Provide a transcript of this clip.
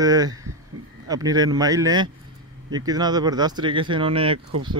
अपनी रहनुमाई लें। ये कितना ज़बरदस्त तरीके से इन्होंने एक खूबसूरत।